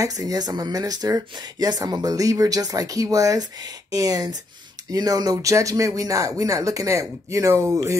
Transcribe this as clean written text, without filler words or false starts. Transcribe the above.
And yes, I'm a minister. Yes, I'm a believer just like he was. And, you know, no judgment. We not looking at, you know,